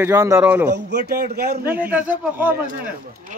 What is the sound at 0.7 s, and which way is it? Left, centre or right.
Speech, right.